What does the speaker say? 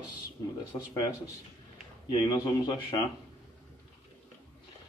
Uma dessas peças, e aí nós vamos achar.